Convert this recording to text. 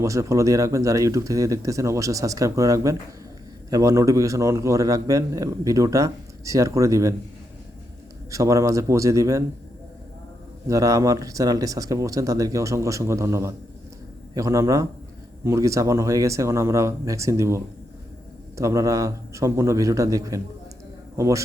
অবশ্যই ফলো দিয়ে রাখবেন। যারা ইউটিউব থেকে দেখতেছেন অবশ্যই সাবস্ক্রাইব করে রাখবেন এবং নোটিফিকেশন অন করে রাখবেন, ভিডিওটা শেয়ার করে দিবেন, সবার মাঝে পৌঁছে দিবেন। যারা আমার চ্যানেলটি সাবস্ক্রাইব করছেন তাদেরকে অসংখ্য অসংখ্য ধন্যবাদ। এখন আমরা মুরগি চাপানো হয়ে গেছে, এখন আমরা ভ্যাকসিন দিব। তো আপনারা সম্পূর্ণ ভিডিওটা দেখবেন অবশ্যই।